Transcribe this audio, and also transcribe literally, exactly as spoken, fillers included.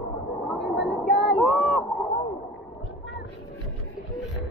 Okay, balik guys.